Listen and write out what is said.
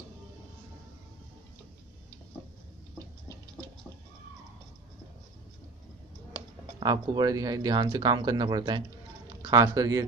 आपको बड़े ध्यान से काम करना पड़ता है, खास करके।